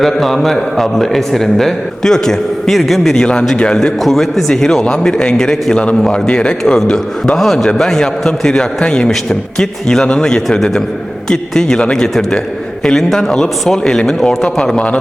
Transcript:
Mucerrebname adlı eserinde diyor ki, bir gün bir yılancı geldi, kuvvetli zehiri olan bir engerek yılanım var diyerek övdü. Daha önce ben yaptığım tiryaktan yemiştim. Git yılanını getir dedim. Gitti yılanı getirdi. Elinden alıp sol elimin orta parmağını